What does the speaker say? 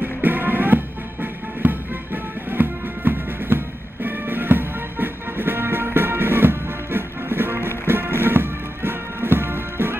(no speech)